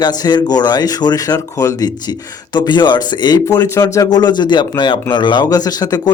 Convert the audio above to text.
গাছের গোড়ায় সরিষার খোল দিচ্ছি। তো ভিউয়ার্স, এই পরিচর্যাগুলো যদি আপনি আপনার লাউ গাছের সাথে করে